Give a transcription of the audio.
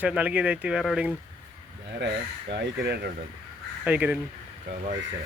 നൽകിയതായിട്ട് വേറെ എവിടെയെങ്കിലും? വേറെ കായിക്കരയുണ്ടല്ലോ. കായിക്കരയിൽ. കാവായിക്കര.